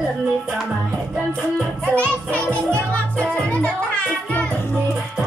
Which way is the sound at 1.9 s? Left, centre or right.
Left.